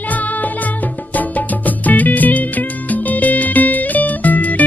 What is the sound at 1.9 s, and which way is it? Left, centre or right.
Music, left.